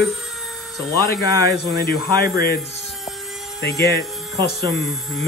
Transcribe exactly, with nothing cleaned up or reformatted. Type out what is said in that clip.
So a lot of guys, when they do hybrids, they get custom